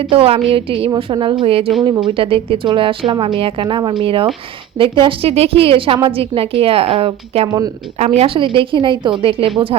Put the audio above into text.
তো আমি একটু ইমোশনাল হয়ে জঙ্গলি মুভিটা দেখতে চলে আসলাম। আমি একা না, আমার মেয়েরাও দেখতে আসছি। দেখি সামাজিক নাকি কেমন, আমি আসলে দেখি নাই, তো দেখলে বোঝা।